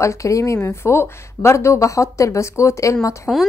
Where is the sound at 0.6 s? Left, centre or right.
Left.